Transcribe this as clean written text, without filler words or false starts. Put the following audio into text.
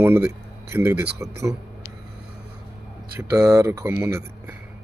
ఉన్నది కిందకి తీసుకొద్దాం. చిటారు కొమ్మున్నది.